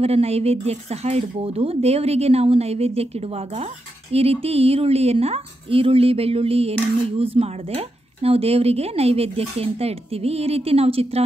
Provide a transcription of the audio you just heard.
ನೈವೇದ್ಯಕ್ಕೆ ಸಹ ಇಡ್ಬೋದು. ದೇವರಿಗೆ ನಾವು ನೈವೇದ್ಯಕ್ಕಿಡುವಾಗ ಈ ರೀತಿ ಈರುಳ್ಳಿ ಬೆಳ್ಳುಳ್ಳಿ ಏನನ್ನು ಯೂಸ್ ಮಾಡದೆ ನಾವು ದೇವರಿಗೆ ನೈವೇದ್ಯಕ್ಕೆ ಅಂತ ಇಡ್ತೀವಿ. ಈ ರೀತಿ ನಾವು ಚಿತ್ರಾನ್ನ.